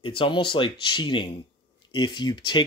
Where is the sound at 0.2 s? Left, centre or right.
Left.